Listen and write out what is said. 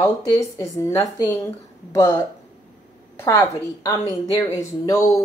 This is nothing but poverty. I mean, there is no